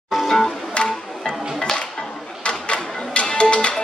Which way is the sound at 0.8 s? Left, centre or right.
Left.